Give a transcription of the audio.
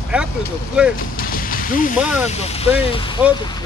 After the flesh, do mind the things of the flesh.